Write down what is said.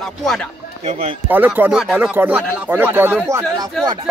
Ɔlekɔ do, ɔlekɔ do, ɔlekɔ do.